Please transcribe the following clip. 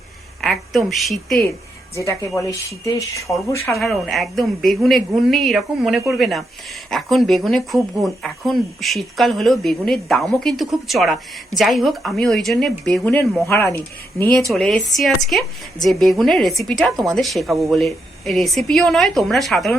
একদম শীতের, যেটাকে বলে শীতের সর্বসাধারণ, একদম বেগুনে গুণ নেই এরকম মনে করবে না, এখন বেগুনে খুব গুণ। এখন শীতকাল হলেও বেগুনের দামও কিন্তু খুব চড়া। যাই হোক, আমি ওই জন্যে বেগুনের মহারানী নিয়ে চলে এসেছি আজকে, যে বেগুনের রেসিপিটা তোমাদের শেখাবো বলে। রেসিপিও নয়, তোমরা সাধারণ।